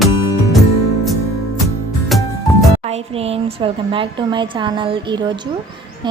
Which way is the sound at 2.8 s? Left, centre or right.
Right.